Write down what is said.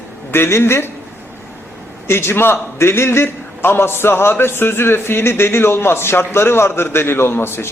Delildir. İcma delildir ama sahabe sözü ve fiili delil olmaz. Şartları vardır delil olması için.